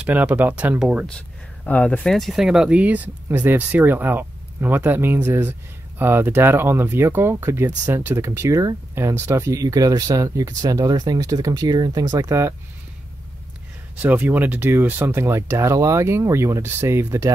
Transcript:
Spin up about 10 boards. The fancy thing about these is they have serial out, and what that means is the data on the vehicle could get sent to the computer and stuff. You could send other things to the computer and things like that. So if you wanted to do something like data logging, where you wanted to save the data